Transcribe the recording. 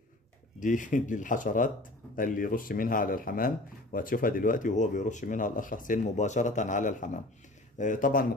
دي للحشرات اللي يرش منها على الحمام، وهتشوفها دلوقتي وهو بيرش منها الأخ حسين مباشرة على الحمام. طبعا.